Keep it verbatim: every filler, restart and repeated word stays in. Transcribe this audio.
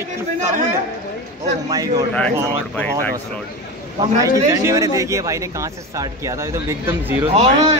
Sound, oh my God, बहुत बहुत awesome. और भाई की जर्नी मैंने देखी है, भाई ने कहाँ से स्टार्ट किया था, एकदम एकदम जीरो।